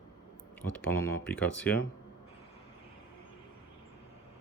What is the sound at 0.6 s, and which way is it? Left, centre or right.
Speech, centre.